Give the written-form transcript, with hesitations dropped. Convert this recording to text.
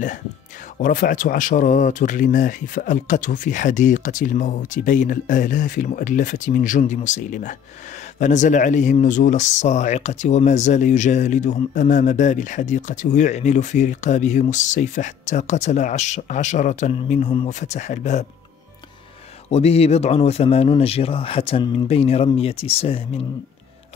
له، ورفعته عشرات الرماح فألقته في حديقة الموت بين الآلاف المؤلفة من جند مسيلمة، فنزل عليهم نزول الصاعقة، وما زال يجالدهم أمام باب الحديقة ويعمل في رقابهم السيف حتى قتل 10 منهم وفتح الباب، وبه بضع وثمانون جراحة من بين رمية سهم.